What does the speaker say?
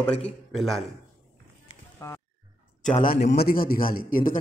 లోపలికి వెళ్ళాలి. చాలా నెమ్మదిగా దిగాలి, ఎందుకంటే.